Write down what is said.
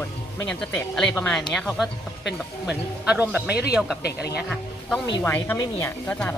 ไม่งั้นจะเจ็บอะไรประมาณเนี้ยเขาก็เป็นแบบเหมือนอารมณ์แบบไม่เรียวกับเด็กอะไรเงี้ยค่ะ ต้องมีไว้ถ้าไม่มีอ่ะก็จะ